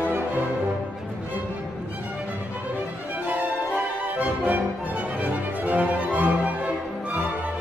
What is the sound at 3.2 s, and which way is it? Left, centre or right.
Music, right.